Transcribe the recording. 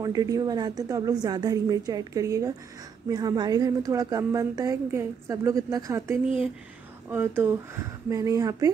Quantity में बनाते हैं तो आप लोग ज़्यादा हरी मिर्च ऐड करिएगा। हमारे घर में थोड़ा कम बनता है क्योंकि सब लोग इतना खाते नहीं हैं। और तो मैंने यहाँ पे।